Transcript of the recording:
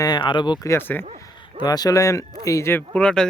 আরও বকরি আছে। তো আসলে এই যে পুরাটা।